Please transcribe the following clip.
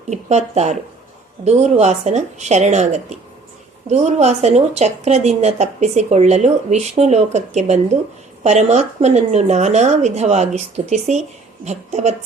26. ದೂರ್ವಾಸನ ಶರಣಾಗತಿ. ದೂರ್ವಾಸನು ಚಕ್ರದಿಂದ ತಪ್ಪಿಸಿಕೊಳ್ಳಲು ವಿಷ್ಣು ಲೋಕಕ್ಕೆ ಬಂದು ಪರಮಾತ್ಮನನ್ನು ನಾನಾ ವಿಧವಾಗಿ ಸ್ತುತಿಸಿ.